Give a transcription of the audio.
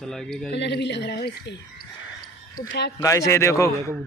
Colour भी लग रहा है इसके। गाइस ये देखो।